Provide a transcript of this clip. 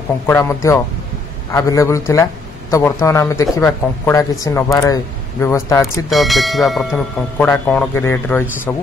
କଙ୍କଡ଼ା ମଧ୍ୟ ଆଭେଲେବୁଲ୍ ଥିଲା। ତ ବର୍ତ୍ତମାନ ଆମେ ଦେଖିବା କଙ୍କଡ଼ା କିଛି ନେବାରେ ବ୍ୟବସ୍ଥା ଅଛି। ତ ଦେଖିବା ପ୍ରଥମେ କଙ୍କଡ଼ା କ'ଣ କି ରେଟ୍ ରହିଛି ସବୁ।